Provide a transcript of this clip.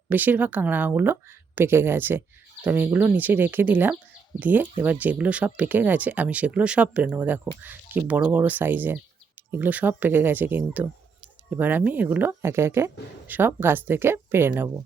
বেশিরভাগ কামরাঙাগুলো পেকে গেছে। তো আমি এগুলো নিচে রেখে দিলাম, দিয়ে এবার যেগুলো সব পেকে গেছে আমি সেগুলো সব পেরে নেবো। দেখো কি বড় বড় সাইজের, এগুলো সব পেকে গেছে কিন্তু। এবার আমি এগুলো একে একে সব গাছ থেকে পেরে নেব।